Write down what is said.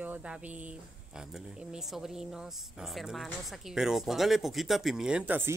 David, Ándale. Mis sobrinos, mis hermanos aquí. Pero póngale poquita pimienta, así.